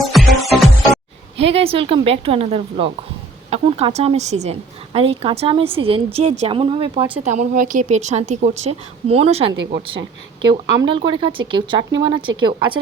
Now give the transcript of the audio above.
Hey guys, welcome back to another vlog. এখন কাঁচা আমের সিজন, আর এই কাঁচা আমের সিজন যে যেমনভাবে পারছে তেমনভাবে খেয়ে পেট শান্তি করছে, মনও শান্তি করছে। কেউ আমডাল করে খাচ্ছে, কেউ চাটনি বানাচ্ছে, কেউ আচার।